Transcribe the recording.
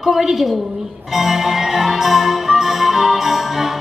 Come dite voi.